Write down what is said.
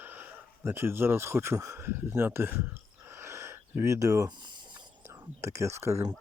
Значить, зараз хочу зняти відео таке, скажімо,